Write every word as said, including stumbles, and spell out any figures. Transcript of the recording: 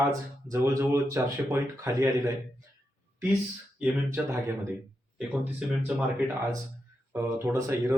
आज जवळजवळ चारशे पॉईंट खाली आलेला आहे तीस एम एमच्या धाग्यामध्ये. एकोणतीस एम एमचं मार्केट आज थोडासा एरर.